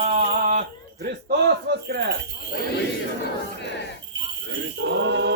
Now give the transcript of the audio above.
Христос воскрес! Христос!